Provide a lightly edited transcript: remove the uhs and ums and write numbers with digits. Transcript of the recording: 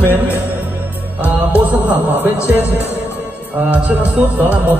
Mến, bộ sản phẩm ở bên trên chiếc sút đó là một.